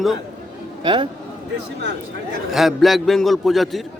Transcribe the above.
হ্যাঁ হ্যাঁ, ব্ল্যাক বেঙ্গল প্রজাতির।